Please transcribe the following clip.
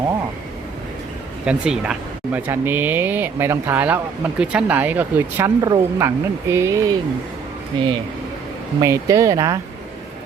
ชั้น 4 นะ มาชั้นนี้ไม่ต้องทายแล้วมันคือชั้นไหนก็คือชั้นโรงหนังนั่นเอง นี่ เมเจอร์นะ